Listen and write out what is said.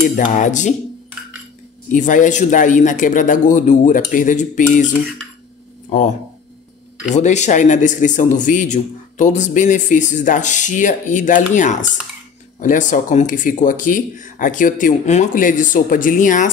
Saciedade e vai ajudar aí na quebra da gordura, perda de peso. Ó, eu vou deixar aí na descrição do vídeo todos os benefícios da chia e da linhaça. Olha só como que ficou aqui. Aqui eu tenho uma colher de sopa de linhaça.